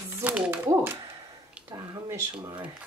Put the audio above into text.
So, oh, da haben wir schon mal.